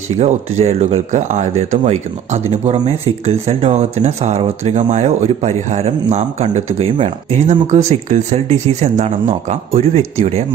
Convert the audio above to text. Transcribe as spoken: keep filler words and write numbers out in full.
ഒത്തുചേരലുകൾക്ക് ആതിഥേയത്വം വഹിക്കുന്നു. അതിനു പുറമെ സിക്കിൾ സെൽ രോഗത്തിന് സാർവത്രികമായ ഒരു പരിഹാരം നാം കണ്ടെത്തുകയും വേണം. ഇനി നമുക്ക് sickle cell disease എന്താണെന്ന് നോക്കാം. ഒരു വ്യക്തിയുടെ